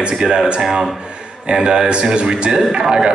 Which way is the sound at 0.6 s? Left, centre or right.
Centre.